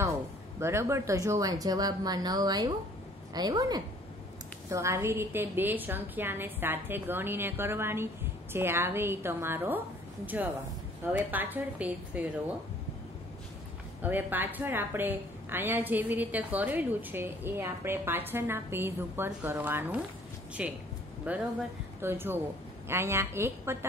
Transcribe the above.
9, બરોબર? તો જોવા જવાબમાં 9 આવ્યો, આવ્યો ને? તો આવી રીતે બે સંખ્યાને સાથે ગણીને કરવાની, જે આવે એ તમારો જવાબ. હવે પાછળ પેજ ફેરવો. હવે પાછળ આપણે અહીંયા જેવી રીતે કરેલું છે એ આપણે પાછળના પેજ ઉપર કરવાનું છે, બરોબર? તો જુઓ, અહીંયા એક પતંગ.